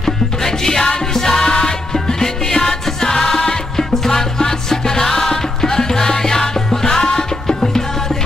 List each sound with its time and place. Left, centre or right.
0.0 s music: centre